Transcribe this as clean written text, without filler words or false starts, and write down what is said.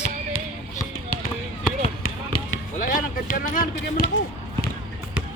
Wala yan, ang ganyan lang yan. Bigyan mo na ko.